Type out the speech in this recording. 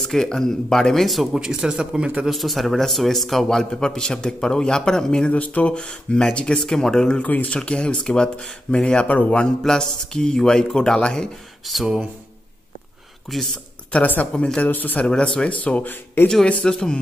के बारे में। सो कुछ इस तरह से आपको मिलता है दोस्तों सर्बेरस OS का वॉलपेपर, पीछे आप देख पा रहे हो। यहाँ पर मैंने दोस्तों मैजिक एस के मॉडल को इंस्टॉल किया है। उसके बाद मैंने यहाँ पर OnePlus की UI को डाला है। सो कुछ इस तरह से आपको मिलता है दोस्तों सर्बेरस OS। सो ये जो OS दोस्तों।